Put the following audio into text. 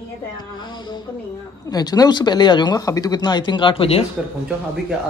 अच्छा नहीं, उससे पहले ही आ जाऊंगा। अभी तो कितना I think 8 बजे घर पहुंचा। अभी क्या।